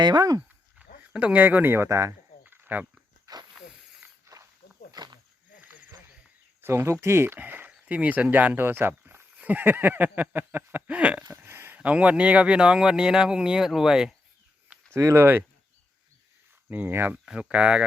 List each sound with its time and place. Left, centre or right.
0.0 s speech: right
0.8 s speech: centre; by 2.1 s right
2.4 s cricket: right
3.3 s snake: right
4.0 s snake: right
4.9 s snake: right
5.5 s snake: right
6.6 s speech: right; by 11.2 s centre
11.4 s a sound: right
11.8 s speech: centre
14.9 s speech: right
16.6 s speech: right
17.2 s speech: centre